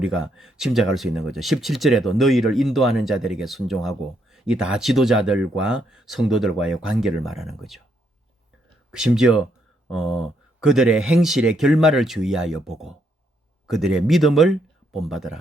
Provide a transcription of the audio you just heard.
우리가 짐작할 수 있는 거죠. 17절에도 너희를 인도하는 자들에게 순종하고, 이 다 지도자들과 성도들과의 관계를 말하는 거죠. 심지어 그들의 행실의 결말을 주의하여 보고 그들의 믿음을 본받으라.